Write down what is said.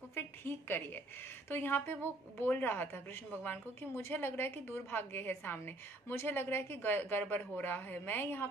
फिर ठीक करिए। तो यहाँ पे वो बोल रहा था कृष्ण भगवान को कि मुझे लग रहा है कि दुर्भाग्य है सामने, मुझे लग रहा है कि गड़बड़ हो रहा है, मैं यहाँ।